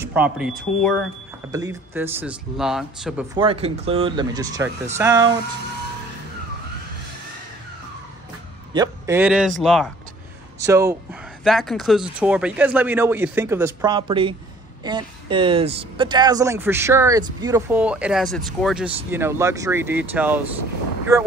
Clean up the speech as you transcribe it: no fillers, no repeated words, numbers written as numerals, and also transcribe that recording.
Property tour. I believe this is locked. So before I conclude, let me just check this out. Yep, it is locked. So that concludes the tour, but you guys let me know what you think of this property. It is bedazzling for sure. It's beautiful. It has its gorgeous, luxury details. Here at